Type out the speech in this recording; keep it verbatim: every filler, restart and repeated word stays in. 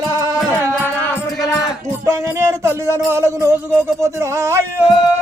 పుట్టంగా నేను తల్లిదండ్రులు వాళ్ళకు నోసుకోకపోతే అయ్యో.